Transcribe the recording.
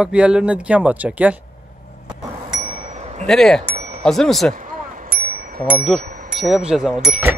Bak bir yerlerine diken batacak. Gel. Nereye? Hazır mısın? Evet. Tamam dur. Şey yapacağız ama dur.